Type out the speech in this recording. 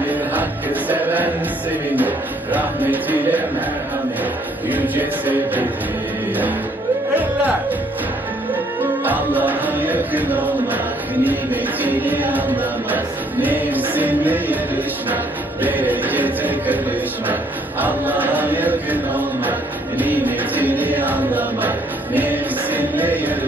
Hakkı seven sevinir, rahmetiyle merhamet, yüce sevgidir. Eller! Allah'a yakın olmak, nimetini anlamak, nefsinle yarışmak, berekete karışmak. Allah'a yakın olmak, nimetini anlamak, nefsinle yarışmak.